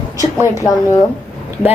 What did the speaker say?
Çıkmayı planlıyorum. Ben.